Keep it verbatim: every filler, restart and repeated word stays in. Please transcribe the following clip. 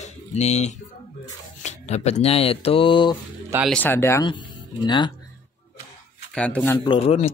Ini dapatnya yaitu tali sadang, nah gantungan peluru nih.